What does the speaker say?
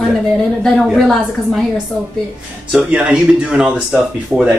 Under there. They don't realize it because my hair is so thick. So, yeah, and you've been doing all this stuff before that.